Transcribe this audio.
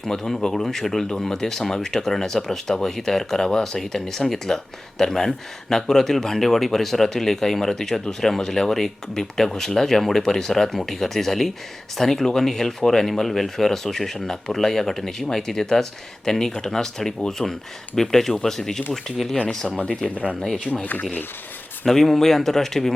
मधून वगळून शेड्यूल 2मध्ये समाविष्ट करण्याचा प्रस्तावही तयार करावा, असंही त्यांनी सांगितलं. दरम्यान, नागपुरातील भांडेवाडी परिसरातील एका इमारतीच्या दुसऱ्या मजल्यावर एक बिबट्या घुसला, ज्यामुळे परिसरात मोठी गर्दी झाली. स्थानिक लोकांनी Help for Animal Welfare Association नागपूरला या घटनेची माहिती देताच त्यांनी घटनास्थळी पोहोचून बिबट्याची उपस्थितीची पुष्टी केली आणि संबंधित यंत्रणांना याची माहिती दिली. नवी मुंबई आंतरराष्ट्रीय.